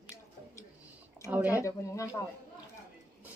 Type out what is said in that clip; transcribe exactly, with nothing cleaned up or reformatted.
ꯍꯥꯎꯔꯦ꯫ ꯑꯩꯈꯣꯏꯅ ꯉꯥ ꯆꯥꯎꯋꯦ꯫